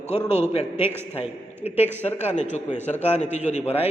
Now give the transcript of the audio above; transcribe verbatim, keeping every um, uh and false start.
કરોડો રૂપિયા ટેક્સ થાય, એ ટેક્સ સરકારને ચૂકવે, સરકારની તિજોરી ભરાય.